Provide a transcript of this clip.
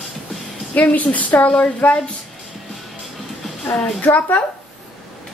Giving me some Star-Lord vibes. Dropout.